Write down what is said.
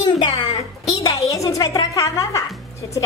Linda! E daí a gente vai trocar a Vavá. Deixa eu tirar.